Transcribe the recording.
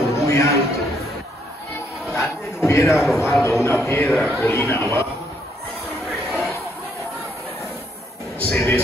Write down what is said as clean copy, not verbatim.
Muy alto, ¿alguien hubiera arrojado una piedra colina abajo? Se.